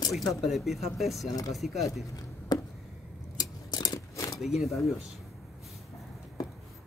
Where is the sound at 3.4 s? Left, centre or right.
Left.